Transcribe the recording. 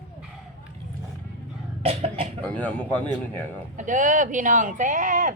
อันนี้มันความมีมันแห้งเนาะ มาเด้อพี่น้องแซ่บ